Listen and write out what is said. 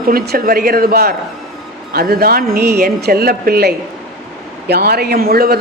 துணிச்சல் வருகிறது பார். அதுதான் நீ என் செல்லப்பிள்ளை. யாரையும் முழுவதும்.